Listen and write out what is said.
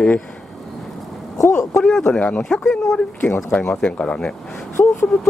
これだとね、100円の割引券が使えませんからね。そうすると、